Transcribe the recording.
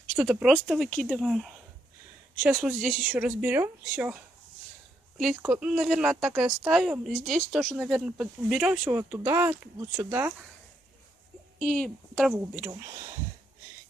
Что-то просто выкидываем. Сейчас вот здесь еще разберем все. Плитку, ну, наверное, так и оставим. Здесь тоже, наверное, берем все вот туда, вот сюда. И траву берем.